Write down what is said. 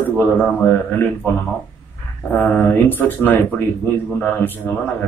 ஒரு தடவை நம்ம ரெனியூ பண்ணணும், இன்ஸ்பெக்ஷனாக எப்படி இருக்கும், இதுக்கு உண்டான விஷயங்கள்லாம் நாங்கள்.